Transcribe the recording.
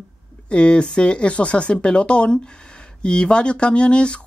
Eso se hace en pelotón y varios camiones.